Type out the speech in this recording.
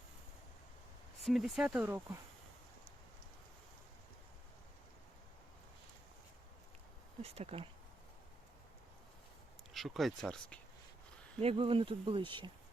70-го року. Ось така. Шукай царський. Якби вони тут були ще.